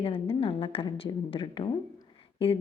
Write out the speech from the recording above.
இதை வந்து நல்லா கரைஞ்சி வந்துடட்டும். இது.